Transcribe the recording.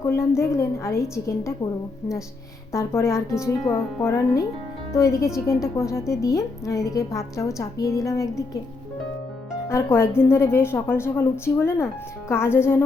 করলাম দেখলেন, আর এই চিকেনটা করবো ব্যাস, তারপরে আর কিছুই করার নেই। তো এদিকে চিকেনটা কষাতে দিয়ে এদিকে ভাতটাও চাপিয়ে দিলাম একদিকে। আর কয়েকদিন ধরে বেশ সকাল সকাল উঠছি বলে না কাজও যেন।